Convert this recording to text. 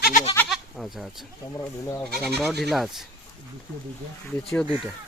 আচ্ছা আচ্ছা, চামড়াও ঢিলা আছে, বিচিও দুইটা।